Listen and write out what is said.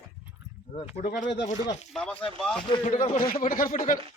Photo काढ रे, photo काढ. Babasaheb. Photo काढ, फोटो काढ, फोटो काढ, फोटो काढ.